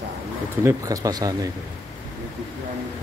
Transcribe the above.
Kudune bekas pasane iku.